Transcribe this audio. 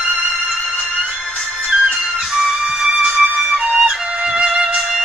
(no speech)